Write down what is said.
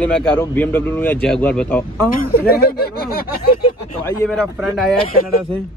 मैं कह रहा हूँ BMW या जैगुआर बताओ। तो भाई ये मेरा फ्रेंड आया है कनाडा से।